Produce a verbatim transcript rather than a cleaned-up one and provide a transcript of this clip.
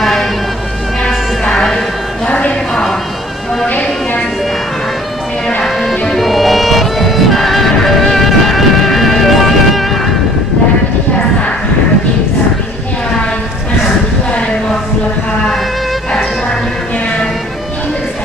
การศึกษาและเรียนต่อโดยได้ทุนการศึกษาในระดับปริญญาโทเศรษฐศาสตร์มหาบัณฑิตจากมหาวิทยาลัยเศรษฐศาสตร์และวิทยาศาสตร์มหาบัณฑิตจากวิทยาลัยมหาวิทยาลัยม.บูรพาปัจจุบันทำงานที่ปรึกษา